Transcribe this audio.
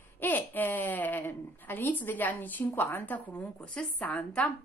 E all'inizio degli anni 50, comunque 60,